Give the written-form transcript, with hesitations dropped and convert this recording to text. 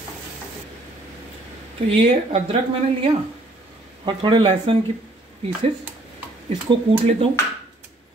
तो ये अदरक मैंने लिया और थोड़े लहसुन की पीसेस, इसको कूट लेता हूँ।